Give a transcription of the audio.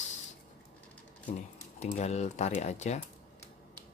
Ini tinggal tarik aja.